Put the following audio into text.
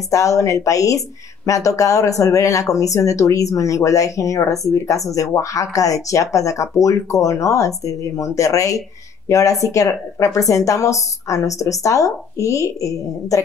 Estado, en el país. Me ha tocado resolver en la Comisión de Turismo, en la Igualdad de Género, recibir casos de Oaxaca, de Chiapas, de Acapulco, ¿no? De Monterrey. Y ahora sí que representamos a nuestro estado y entre